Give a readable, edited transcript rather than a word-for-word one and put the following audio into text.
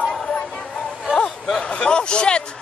Oh shit!